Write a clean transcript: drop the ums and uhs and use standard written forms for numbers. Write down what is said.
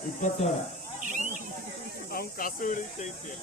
20,000. ಅವ್ನ್ ಕಾಸು.